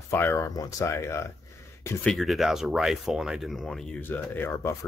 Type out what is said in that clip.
Firearm once I configured it as a rifle and I didn't want to use a AR buffer.